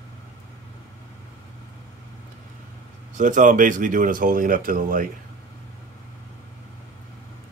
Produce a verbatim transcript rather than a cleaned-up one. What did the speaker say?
So that's all I'm basically doing is holding it up to the light.